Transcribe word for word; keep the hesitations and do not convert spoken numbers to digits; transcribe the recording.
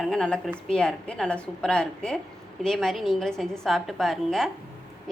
நல்லா கிறிஸ்பியாக இருக்குது, நல்லா சூப்பராக இருக்குது. இதே மாதிரி நீங்களும் செஞ்சு சாப்பிட்டு பாருங்கள்.